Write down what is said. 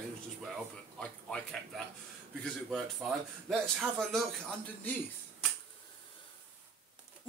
As well, but I kept that because it worked fine. Let's have a look underneath.